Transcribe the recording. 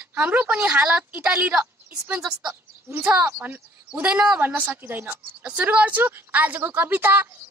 हाम्रो पनि हालत इटाली र स्पेन जस्तो हुन्छ हुँदैन भन्न सकिँदैन। र सुरु गर्छु आजको कविता।